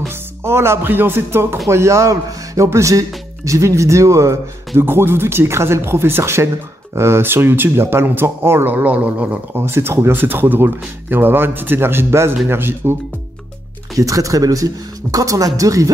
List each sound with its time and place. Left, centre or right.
0.4 s speech: right
4.8 s speech: right
9.5 s speech: right
13.9 s speech: right